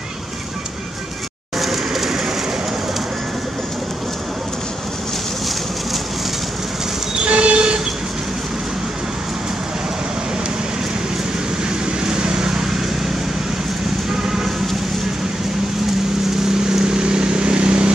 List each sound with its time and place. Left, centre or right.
1.6 s vehicle: centre
7.2 s train: right
12.0 s vehicle: right
14.2 s a sound: centre
16.6 s vehicle: right